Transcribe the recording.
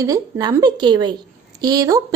இது நம்பிக்கை வை. ஏதோ.